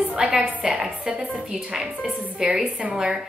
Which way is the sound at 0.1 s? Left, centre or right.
Centre.